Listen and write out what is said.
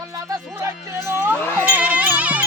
சூரக்கேலோ.